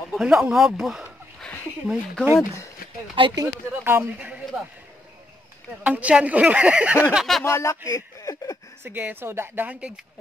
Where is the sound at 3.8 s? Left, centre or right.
Right.